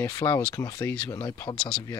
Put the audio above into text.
Flowers come off these, but no pods as of yet.